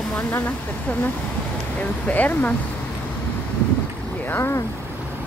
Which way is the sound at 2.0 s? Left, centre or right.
Left.